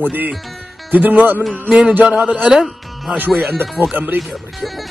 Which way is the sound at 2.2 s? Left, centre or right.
Right.